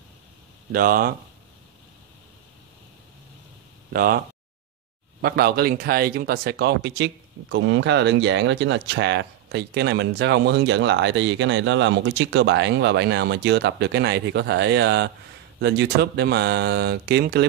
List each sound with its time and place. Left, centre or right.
0.7 s speech: right
3.9 s speech: right
5.2 s speech: right